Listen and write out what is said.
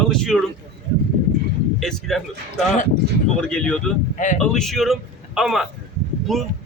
Alışıyorum. Eskiden daha zor geliyordu. Evet. Alışıyorum ama bu.